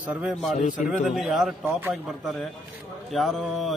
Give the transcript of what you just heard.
Survey ಮಾಡಿ, ಸರ್ವೆದಲ್ಲಿ ಯಾರು top ಆಗಿ ಬರ್ತಾರೆ, ಯಾರು.